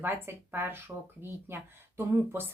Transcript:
21 квітня. Тому